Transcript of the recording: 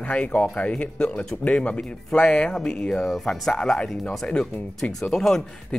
Hay có cái hiện tượng là chụp đêm mà bị flare, bị phản xạ lại thì nó sẽ được chỉnh sửa tốt hơn. Thì